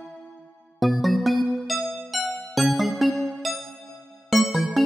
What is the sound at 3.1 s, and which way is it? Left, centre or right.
Music, centre.